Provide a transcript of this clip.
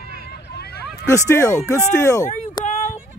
Good steal. Good steal. There you go.